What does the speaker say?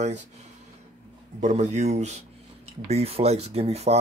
But I'm gonna use B-Flex Gimme 5.